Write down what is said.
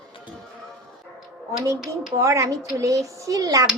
অনেকদিন পর আমি চলে এসেছি লাভ।